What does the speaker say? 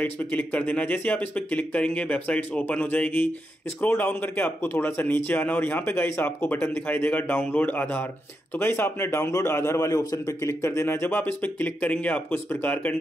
पे क्लिक कर देना। जैसे आप इस पर क्लिक करेंगे वेबसाइट्स ओपन हो जाएगी। स्क्रॉल डाउन करके आपको थोड़ा सा नीचे आना और यहाँ पे गाइस आपको बटन दिखाई देगा डाउनलोड आधार। तो गाइस आपने डाउनलोड आधार वाले ऑप्शन पे क्लिक कर देना। जब आप इस पर क्लिक करेंगे आपको इस प्रकार का।